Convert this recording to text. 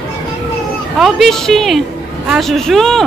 Olha o bichinho. A Juju?